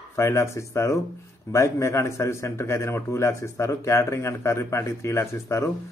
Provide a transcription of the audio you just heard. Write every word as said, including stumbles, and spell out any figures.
Five lakhs ఇస్తారు. Bike mechanic service సెంటర్కి అయితే టూ ల్యాక్స్ ఇస్తారు. Catering and curry పాయింట్కి త్రీ ల్యాక్స్ ఇస్తారు.